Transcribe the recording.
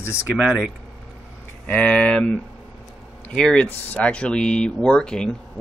The schematic, and here it's actually working.